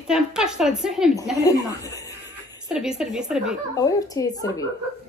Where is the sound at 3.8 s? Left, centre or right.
Centre.